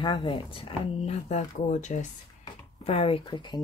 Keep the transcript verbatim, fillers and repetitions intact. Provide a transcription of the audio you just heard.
Have it, another gorgeous, very quick and